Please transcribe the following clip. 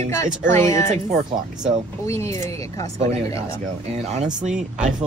It's early. It's like 4 o'clock, so we need to get Costco. But we need to Costco. And honestly, I feel